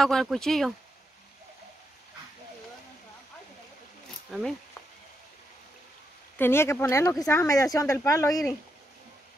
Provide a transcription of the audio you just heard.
Con el cuchillo. A mí. Tenía que ponerlo quizás a mediación del palo, Iri.